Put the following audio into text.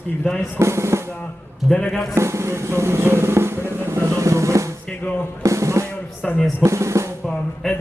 W Gdańsku składa delegację, której przewodniczy prezes zarządu wojewódzkiego, major w stanie spoczynku, pan.